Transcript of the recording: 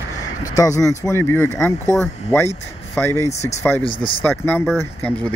2020 Buick Encore, white, 5865 is the stock number. Comes with